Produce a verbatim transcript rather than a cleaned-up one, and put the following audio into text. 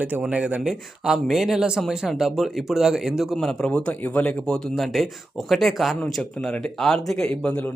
అయితే ఉన్నాయి కదండి. ఆ మే నెల సంబంధించిన డబ్బులు ఇప్పుడు దాకా ఎందుకు మన ప్రభుత్వం ఇవ్వలేకపోతుందంటే ఒకటే కారణం చెప్తున్నారండి, ఆర్థిక ఇబ్బందులు.